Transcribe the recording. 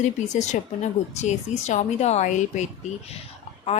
3 pieces చొప్పున గుచ్చేసి stove మీద oil పెట్టి.